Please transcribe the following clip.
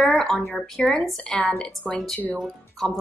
On your appearance, and it's going to complement.